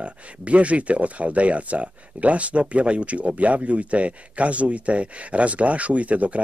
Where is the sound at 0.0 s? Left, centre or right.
Right.